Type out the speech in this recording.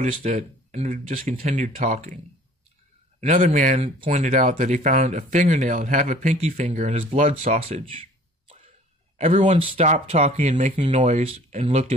Noticed it and just continued talking. Another man pointed out that he found a fingernail and half a pinky finger in his blood sausage. Everyone stopped talking and making noise and looked at